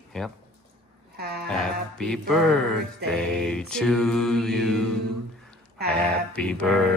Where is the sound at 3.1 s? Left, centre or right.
Centre.